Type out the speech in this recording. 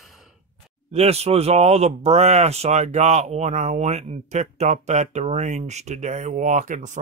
This was all the brass I got when I went and picked up at the range today, walking from